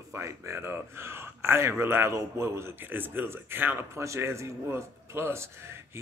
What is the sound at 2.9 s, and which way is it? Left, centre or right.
Speech, right.